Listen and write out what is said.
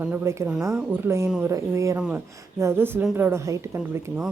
கண்டுபிடிக்கிறோன்னா உருளையின் உயரம், அதாவது சிலிண்டரோட ஹைட்டு கண்டுபிடிக்கணும்.